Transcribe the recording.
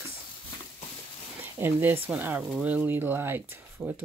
And this one I really liked for